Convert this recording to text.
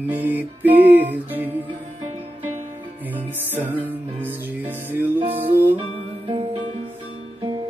Me perdi em insanas desilusões.